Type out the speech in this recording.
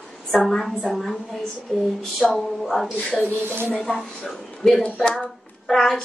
សាមញ្ញសាមញ្ញហើយគេ show ឲ្យគេឃើញអីចឹងន័យថាវានឹងប្រើ។